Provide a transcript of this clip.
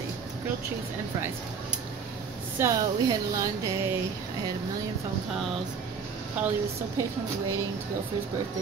Grilled cheese and fries. So we had a long day. I had a million phone calls. Paulie was so patiently waiting to go for his birthday.